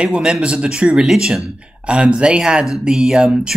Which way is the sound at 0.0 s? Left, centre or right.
Centre.